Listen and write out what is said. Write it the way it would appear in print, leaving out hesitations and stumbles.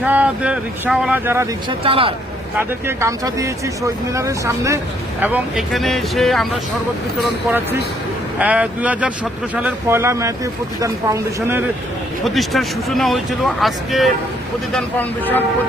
রিক্সাওয়ালা যারা রিক্সা চালায় তাদেরকে গামছা দিয়েছি শহীদ মিনারের সামনে এবং এখানে এসে আমরা শরবত বিতরণ করাচ্ছি। 2017 সালের 1 মেতে প্রতিদান ফাউন্ডেশনের প্রতিষ্ঠার সূচনা হয়েছিল। আজকে প্রতিদান ফাউন্ডেশন